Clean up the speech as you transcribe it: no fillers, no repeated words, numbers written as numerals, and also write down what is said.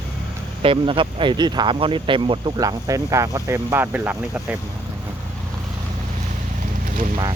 เต็มนะครับ ไอ้ที่ถามเขานี่เต็มหมดทุกหลังเต็นท์กลางก็เต็มบ้านเป็นหลังนี่ก็เต็มนะครับ รุ่นมา